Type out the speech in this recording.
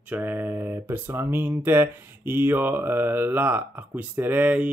Cioè, personalmente io la acquisterei.